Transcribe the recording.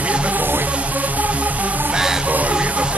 River boy. Bad boy, river.